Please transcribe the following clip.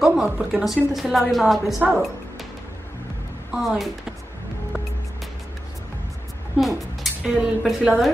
Cómodos porque no sientes el labio nada pesado. Ay. El perfilador.